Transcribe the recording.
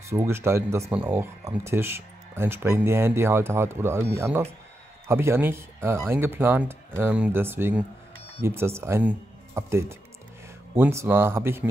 so gestalten, dass man auch am Tisch entsprechende Handyhalter hat oder irgendwie anders. Habe ich ja nicht eingeplant, deswegen gibt es das ein Update. Und zwar habe ich mir